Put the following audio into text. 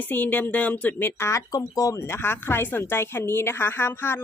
ซีลเดิมๆ จุดเม็ดอาร์ตกลมๆนะคะ ใครสนใจคันนี้นะคะ ห้ามพลาด